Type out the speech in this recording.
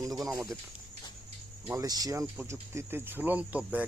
বন্ধুগণ, আমাদের মালয়েশিয়ান প্রযুক্তিতে ঝুলন্ত ব্যাগ।